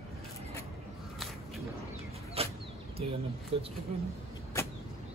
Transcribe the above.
Det er en pletskofelle.